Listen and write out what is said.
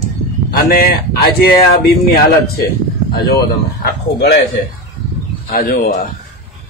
અને આજે આ બીમની હાલત છે. આ જુઓ તમે, આખું ગળે છે. આ જુઓ આ.